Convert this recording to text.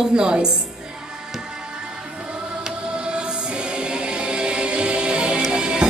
Nós.